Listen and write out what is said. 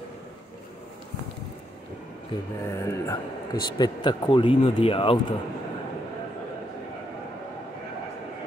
Che bella, che spettacolino di auto.